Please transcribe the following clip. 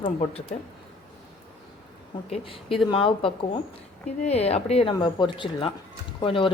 அப்புறம் போட்டிருக்கேன். ஓகே, இது மாவு பக்குவம். இது அப்படியே நம்ம பொரிச்சிடலாம். கொஞ்சம் ஒரு.